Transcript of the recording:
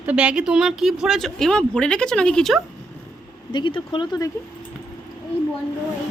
তো ব্যাগে তোমার কি ভরেছো? এমা, ভরে রেখেছো নাকি কিছু? দেখি তো, খোলো তো দেখি। এই বন্ধ।